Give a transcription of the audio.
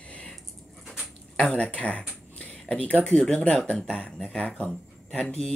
เอาละค่ะ อันนี้ก็คือเรื่องราวต่างๆนะคะของท่านที่